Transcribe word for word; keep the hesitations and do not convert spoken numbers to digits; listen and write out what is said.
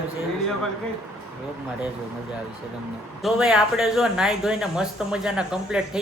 છે. વ્લોગમાં રહેજો, મજા આવી છે તમને. તો ભાઈ, આપણે જો નાઈ ધોઈને મસ્ત મજાના કમ્પ્લીટ થઈ.